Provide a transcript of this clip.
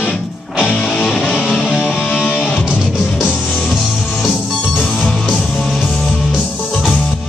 (no speech)